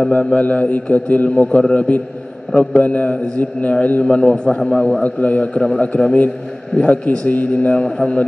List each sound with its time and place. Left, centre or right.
0.1 s a man's voice: left; by 5.0 s centre
5.0 s a man's voice: left
7.8 s a man's voice: centre